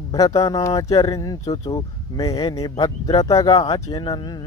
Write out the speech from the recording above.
శుభ్రతనాచరించుచు మేని భద్రతగాచినన్.